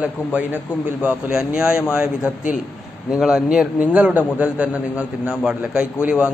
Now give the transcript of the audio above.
ബൈനക്കും bill ബാത്തിൽ, അന്യായമായ വിധത്തിൽ നിങ്ങൾ നിങ്ങളുടെ മുതൽ തന്നെ നിങ്ങൾ തിന്നാൻ പാടില്ല. കൈക്കൂലി.